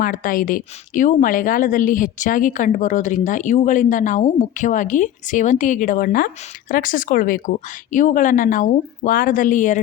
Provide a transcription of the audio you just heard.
ಮಾಡ್ತಾ ಇದೆ. ಇವು ಮಳೆಗಾಲದಲ್ಲಿ ಹೆಚ್ಚಾಗಿ ಕಂಡುಬರೋದ್ರಿಂದ ಇವುಗಳಿಂದ ನಾವು ಮುಖ್ಯವಾಗಿ ಸೇವಂತಿಗೆ ಗಿಡವನ್ನು ರಕ್ಷಿಸ್ಕೊಳ್ಬೇಕು. ಇವುಗಳನ್ನು ನಾವು ವಾರದಲ್ಲಿ.